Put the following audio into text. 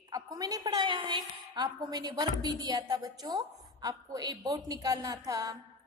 आपको मैंने पढ़ाया है, आपको मैंने वर्क भी दिया था बच्चों, आपको एक बोट निकालना था।